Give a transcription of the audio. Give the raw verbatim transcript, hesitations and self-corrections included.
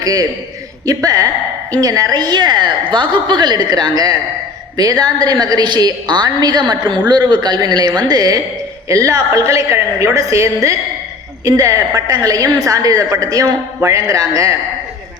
இருக்கு. இப்போ இங்கே நிறைய வகுப்புகள் எடுக்கிறாங்க. வேதாந்திரி மகரிஷி ஆன்மீக மற்றும் உள்ளுறவு கல்வி நிலையம் வந்து எல்லா பல்கலைக்கழகங்களோட சேர்ந்து இந்த பட்டங்களையும் சான்றிதழ் பட்டத்தையும் வழங்குறாங்க.